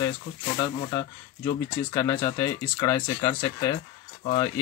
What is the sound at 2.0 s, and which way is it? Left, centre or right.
Speech, centre.